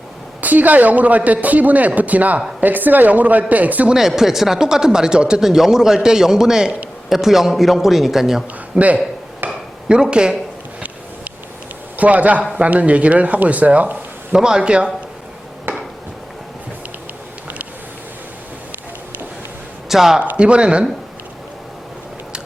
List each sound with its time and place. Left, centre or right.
0.4 s a woman's voice: right
3.8 s a man's voice: centre
8.7 s a man's voice: right
9.4 s a sound: right
9.9 s speech: centre
11.9 s speech: right
14.3 s speech: centre
15.7 s a sound: right
19.9 s speech: centre
20.3 s speech: right